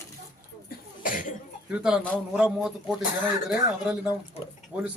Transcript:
ತಿಳ್ತಲ್ಲ, ನಾವು 130 ಕೋಟಿ ಜನ ಇದ್ರೆ ಅದರಲ್ಲಿ ನಾವು ಪೊಲೀಸ್.